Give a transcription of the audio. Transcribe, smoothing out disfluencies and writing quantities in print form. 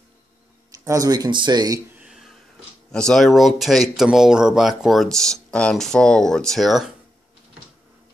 As we can see, as I rotate the motor backwards and forwards here,